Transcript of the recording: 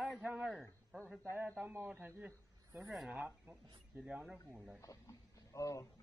来强儿，不是咱当毛车去，都是哈，去两只过来。哦。